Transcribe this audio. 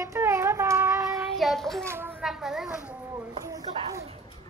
Bye bye. Trời cũng đang năm mà nó là mùa chưa có bão.